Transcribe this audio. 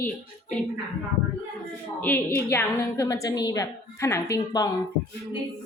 อีกอย่างหนึ่งคือมันจะมีแบบผนังปิงปอง